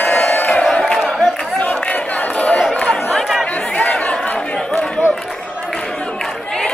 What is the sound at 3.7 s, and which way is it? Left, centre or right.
Chatter, left.